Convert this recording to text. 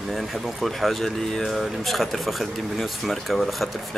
نحب نقول حاجة اللي مش خاطر فخر الدين بن يوسف ماركة ولا خاطر.